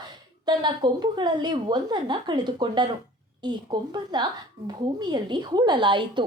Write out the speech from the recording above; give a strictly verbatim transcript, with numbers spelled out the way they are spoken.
ತನ್ನ ಕೊಂಬುಗಳಲ್ಲಿ ಒಂದನ್ನ ಕಳೆದುಕೊಂಡನು. ಈ ಕೊಂಬನ್ನ ಭೂಮಿಯಲ್ಲಿ ಹೂಳಲಾಯಿತು.